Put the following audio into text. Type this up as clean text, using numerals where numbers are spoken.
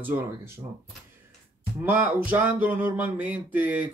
Zona, perché sennò. Ma usandolo normalmente.